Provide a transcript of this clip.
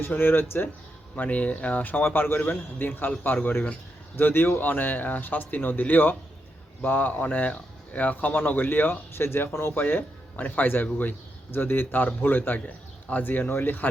শুনি হচ্ছে মানে সময় পার গরিবেন, দিনকাল পার গরিবেন। যদিও অনে শাস্তি ন দিলেও বা অনে ক্ষমা ন গইল্লেও সে যে কোনো উপায়ে মানে ফাই যাইবো গই, যদি তার ভুল অই থাকে। আজিয়া নইলে।